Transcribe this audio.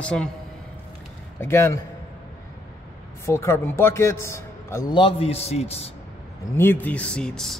Awesome. Again, full carbon buckets. I love these seats. I need these seats.